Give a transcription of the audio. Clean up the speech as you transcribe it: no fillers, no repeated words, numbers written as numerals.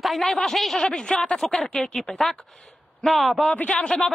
Najważniejsze, żebyś wzięła te cukierki ekipy, tak? No, bo widziałem, że nowe.